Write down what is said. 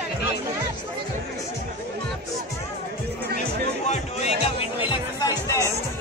People who are doing a windmill exercise there.